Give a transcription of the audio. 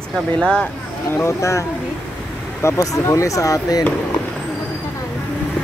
Sa kabila, ang ruta. Tapos huli sa atin.